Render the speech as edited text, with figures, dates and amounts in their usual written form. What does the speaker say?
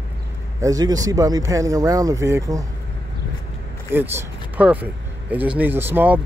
As you can see by me panning around the vehicle, it's perfect. It just needs a small